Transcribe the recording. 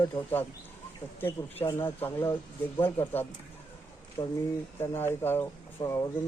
ठेवतात, प्रत्येक वृक्षांना चांगलं देखभाल करतात. तर मी त्यांना एक असं आवर्जून.